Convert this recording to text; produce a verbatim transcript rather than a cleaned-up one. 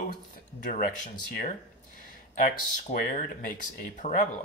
Both directions here. X squared makes a parabola.